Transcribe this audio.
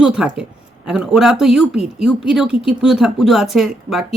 থাকে। এখন ওরা তো ইউপিরও কী কী পুজো আছে বা কী।